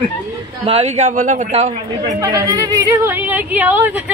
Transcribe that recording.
भाभी क्या बोला बताओ? वीडियो ना किया हो।